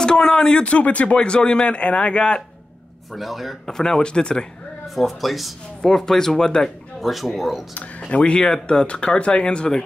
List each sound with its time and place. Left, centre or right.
0.0 s a sound: centre
0.5 s speech: left
1.1 s speech: centre
3.1 s speech: centre
3.6 s speech: centre
4.8 s speech: centre
5.8 s speech: centre
7.0 s speech: centre
8.1 s speech: left